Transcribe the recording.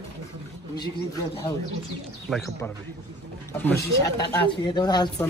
ويجيك لي ديال الحول. الله يكبر بك. ماشي شحال تعطات في هذا ولا.